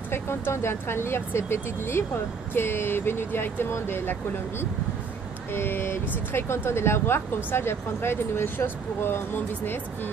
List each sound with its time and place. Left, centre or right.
0.1 s speech: left